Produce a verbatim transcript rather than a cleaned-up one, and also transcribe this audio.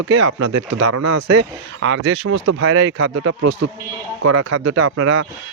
আপনাদের তো ধারণা আছে। আর যে সমস্ত ভাইরা এই খাদ্যটা প্রস্তুত করা খাদ্যটা আপনারা